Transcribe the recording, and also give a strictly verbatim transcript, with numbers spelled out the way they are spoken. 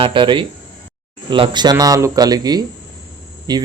లక్షణాలు కలిగి.